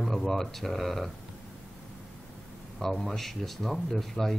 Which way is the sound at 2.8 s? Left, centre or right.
Centre.